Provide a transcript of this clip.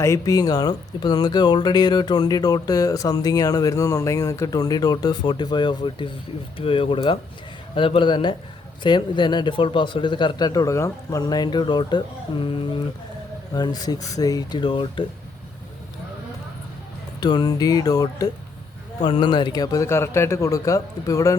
IPയും കാണും. ഇപ്പോൾ നിങ്ങൾക്ക് ഓൾറെഡി ഒരു 20 ഡോട്ട് സംതിങ് ആണ് വരുന്നതെന്നുണ്ടെങ്കിൽ നിങ്ങൾക്ക് 20.45 55 കൊടുക്കാം. അതേപോലെ തന്നെ സെയിം ഇത് തന്നെ ഡിഫോൾട്ട് പാസ്വേഡ്, ഇത് കറക്റ്റായിട്ട് കൊടുക്കണം. 192.168.20.1 എന്നായിരിക്കും. അപ്പോൾ ഇത് കറക്റ്റായിട്ട് കൊടുക്കുക. ഇപ്പോൾ ഇവിടെ.